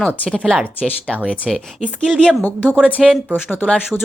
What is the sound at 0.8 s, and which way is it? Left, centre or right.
Speech, left.